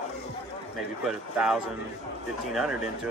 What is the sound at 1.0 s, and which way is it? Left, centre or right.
A man's voice, centre.